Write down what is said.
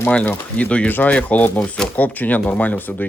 Нормально і доїжджає, холодно все копчення, нормально все доїжджає.